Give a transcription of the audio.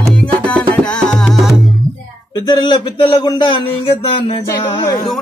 நீங்க தானடா. பித்தரில்ல பித்தல குண்டா நீங்க தானடா.